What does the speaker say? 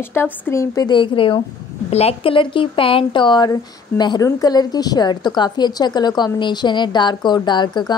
आप स्क्रीन पे देख रहे हो ब्लैक कलर की पैंट और मेहरून कलर की शर्ट, तो काफ़ी अच्छा कलर कॉम्बिनेशन है डार्क और डार्क का।